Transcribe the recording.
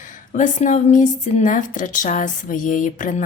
Весна в місті не втрачає своєї.